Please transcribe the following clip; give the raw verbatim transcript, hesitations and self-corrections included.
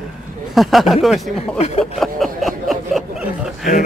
Come si muove?